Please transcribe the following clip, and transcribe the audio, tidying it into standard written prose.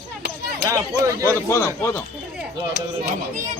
போதும் போதும் போதும்.